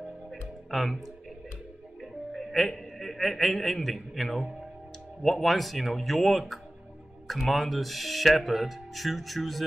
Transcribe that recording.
Ending, you know, once you know your Commander Shepard chooses.